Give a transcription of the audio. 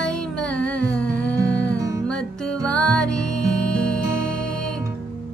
मैं मतवारी।